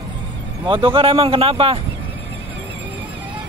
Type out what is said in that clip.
Mau tukar emang kenapa?